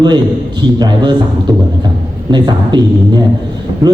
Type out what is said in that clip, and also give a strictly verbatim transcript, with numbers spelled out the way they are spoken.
ด้วย Key Driver สาม ตัวนะครับ ใน สาม ปีนี้เนี่ย